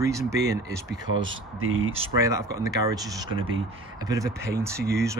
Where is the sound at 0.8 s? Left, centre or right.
Right.